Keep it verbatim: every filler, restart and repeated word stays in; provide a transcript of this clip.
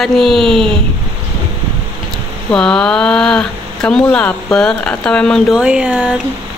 Nih. Wah, kamu lapar atau emang doyan?